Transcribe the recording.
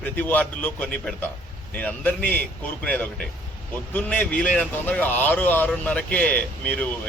ప్రతి వార్డులో కొన్ని పెడతా. నేను అందరినీ కోరుకునేది ఒకటే, పొద్దున్నే వీలైనంత తొందరగా 6, 6:30కే మీరు.